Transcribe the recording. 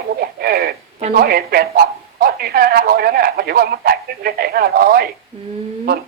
เออ ตอนนี้ ตัวเอ็ด8 3เขาซื้อ500แล้วน่ะมันถือว่ามันจ่ายขึ้นเลยใส่500 อืม ส่วน